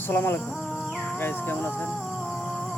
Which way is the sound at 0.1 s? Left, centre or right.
Left.